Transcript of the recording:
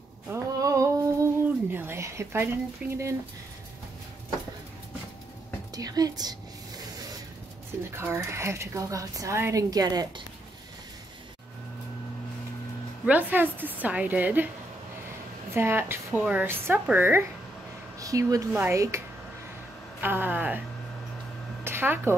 Oh, Nelly, if I didn't bring it in, damn it. It's in the car. I have to go outside and get it. Russ has decided that for supper, he would like